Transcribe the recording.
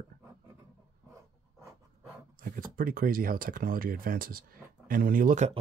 Like, it's pretty crazy how technology advances. And when you look at